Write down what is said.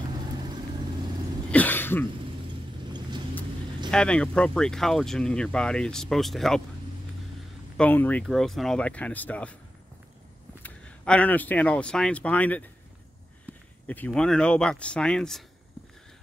Having appropriate collagen in your body is supposed to help bone regrowth and all that kind of stuff. I don't understand all the science behind it. If you want to know about the science,